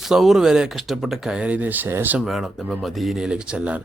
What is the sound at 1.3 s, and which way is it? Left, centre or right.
Speech, centre.